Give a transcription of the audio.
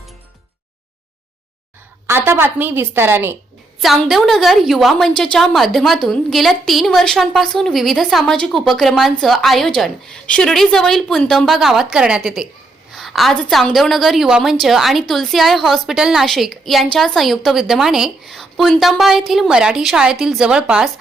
आता बातमी विस्ताराने. चांगदेवनगर युवा मंचच्या माध्यमातून गेल्या 3 वर्षांपासून विविध सामाजिक उपक्रमांचं आयोजन शिर्डीजवळील पुणतांबा गावात करण्यात येते. आज चांगदेवनगर युवा मंच आणि तुलसी I hospital Nashik यांच्या संयुक्त विद्यमाने पुणतांबा येथील मराठी शाळेतील जवळपास